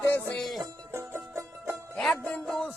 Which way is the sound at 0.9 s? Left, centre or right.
Right.